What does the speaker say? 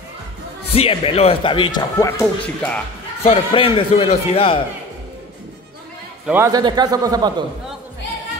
Sí es veloz esta bicha, juepuchica. Sorprende su velocidad. ¿Lo vas a hacer descalzo o con zapatos? No, con zapatos.